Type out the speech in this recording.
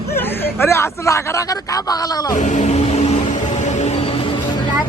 अरे, असं रागा रागा काय बघायला लागला?